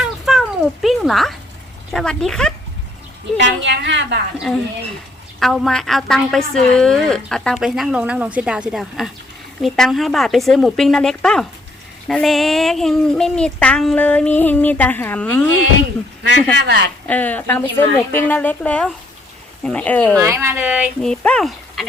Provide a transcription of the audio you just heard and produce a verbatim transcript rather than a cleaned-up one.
นั่งเฝ้าหมูปิ้งเหรอ สวัสดีครับ มีตังค์ยังห้าบาทเอง เอามาเอาตังค์ไปซื้อ เอาตังค์ไปนั่งลงนั่งลง sit down sit down อ่ะมีตังค์ห้าบาทไปซื้อหมูปิ้งนาเล็กเปล่านาเล็กเฮงไม่มีตังค์เลยมีเฮงมีแต่หำ เองมาห้าบาท เออเอาตังค์ไปซื้อหมูปิ้งนาเล็กแล้วเห็นไหมเออ ไม้มาเลย มีเปล่า อัน